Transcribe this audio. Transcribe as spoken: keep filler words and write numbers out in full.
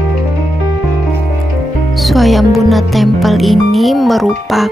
Swayambhunath Temple ini merupakan